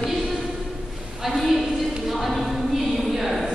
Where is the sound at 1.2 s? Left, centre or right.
Centre.